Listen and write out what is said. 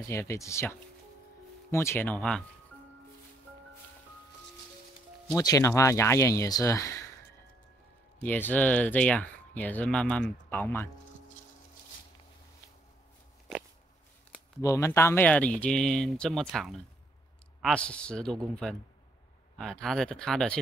些妃子笑。目前的话，芽眼也是这样，也是慢慢饱满。我们单位啊已经这么长了，20多公分啊，它的现。